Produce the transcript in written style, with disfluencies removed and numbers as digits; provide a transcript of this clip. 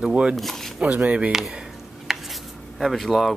The wood was maybe, average log